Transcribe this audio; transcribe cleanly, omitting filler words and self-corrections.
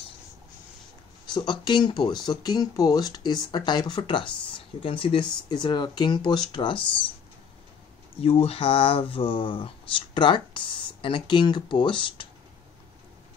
So a king post. So king post is a type of a truss. You can see this is a king post truss. You have struts and a king post.